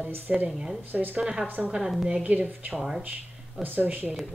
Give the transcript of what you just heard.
it's sitting in. So it's going to have some kind of negative charge associated.